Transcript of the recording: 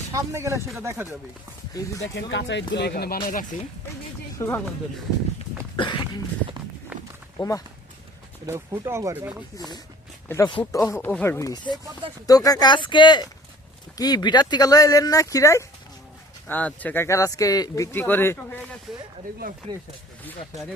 সামনে গেলে সেটা দেখা যাবে। এই যে দেখেন কাঁচা ইটগুলো এখানে বানায় রাখছে শুকানোর জন্য। ওমা, এটা foot over bridge. এটা foot over bridge. তো কাকা আজকে কি বিটার থেকে লয়ে এলেন না খিরাই? আচ্ছা কাকার আজকে বিক্রি করে হয়ে গেছে, আর এগুলো ফ্রেশ আছে দুই পাশে। আর।